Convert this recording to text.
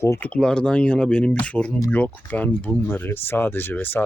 Koltuklardan yana benim bir sorunum yok. Ben bunları sadece ve sadece